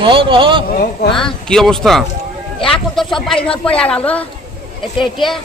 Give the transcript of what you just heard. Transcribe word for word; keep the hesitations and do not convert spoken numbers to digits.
হ্যাঁ। কি অবস্থা? এখন তো সব বাড়ি ঘর পড়ে গেল এটে এটে।